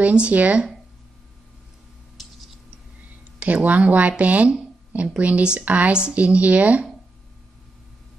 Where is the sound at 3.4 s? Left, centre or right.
Right.